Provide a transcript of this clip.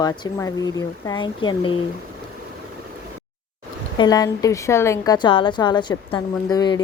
Watching my video. Thank you అండి. ఇలాంటి విషయాలు ఇంకా చాలా చాలా చెప్తాను ముందు వీడియో.